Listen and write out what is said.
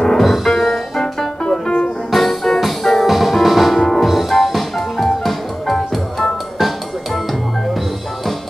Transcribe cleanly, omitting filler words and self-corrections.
(no speech)